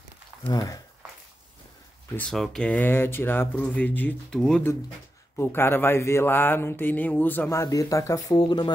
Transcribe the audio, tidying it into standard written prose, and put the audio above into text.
Ah, o pessoal quer tirar proveito de tudo. Pô, o cara vai ver lá, não tem nem uso a madeira, taca fogo na madeira.